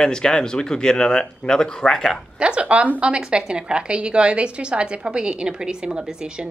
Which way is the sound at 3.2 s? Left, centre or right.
Right.